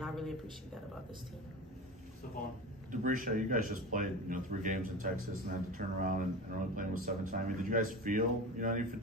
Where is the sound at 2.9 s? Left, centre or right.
Right.